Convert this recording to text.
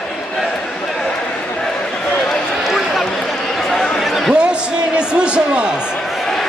Głośniej, nie słyszę was!